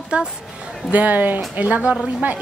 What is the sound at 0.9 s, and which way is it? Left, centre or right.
A woman's voice, right.